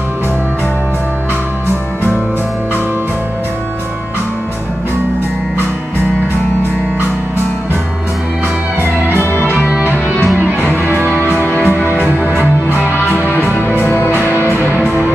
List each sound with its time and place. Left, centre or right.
9.1 s music: left
10.4 s music: right
11.2 s music: left
11.7 s music: right
12.4 s music: left